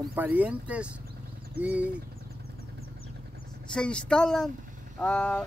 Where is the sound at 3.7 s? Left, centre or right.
Centre.